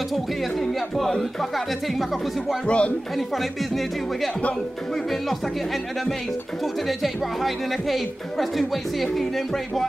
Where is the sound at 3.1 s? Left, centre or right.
Centre.